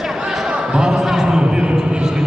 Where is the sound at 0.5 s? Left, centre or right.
Right.